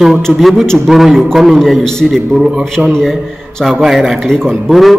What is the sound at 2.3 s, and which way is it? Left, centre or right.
Speech, centre.